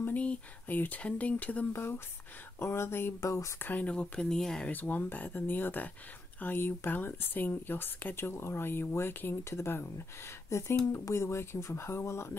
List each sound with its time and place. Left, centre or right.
0.0 s speech: left
1.7 s speech: left
3.2 s speech: left
3.5 s speech: left
3.8 s speech: centre
4.6 s speech: left
9.4 s speech: left